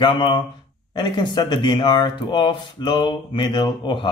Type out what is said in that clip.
Gamma, and you can set the DNR to off, low, middle, or high.